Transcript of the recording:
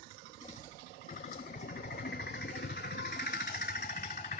(no speech)